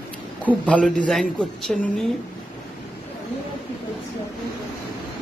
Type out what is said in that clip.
খুব ভালো ডিজাইন করছেন উনি।